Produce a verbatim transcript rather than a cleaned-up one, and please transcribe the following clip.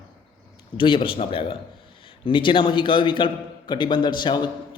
જોઈએ પ્રશ્ન આપણે આગળ. નીચેનામાંથી કયો વિકલ્પ કટિબંધ દર્શાવતો?